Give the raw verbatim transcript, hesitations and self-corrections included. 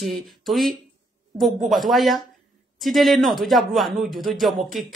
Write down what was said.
Ṣe torí gbogbo ìgbà tó wá yá tí Délé náà tó jábúrò Àánú Òjò tó jẹ́ ọmọ kékeré.